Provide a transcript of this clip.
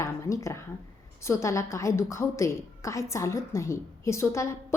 प्रामाणिक राहा. स्वतःला काय दुखावतंय, काय चालत नाही हे स्वतःला.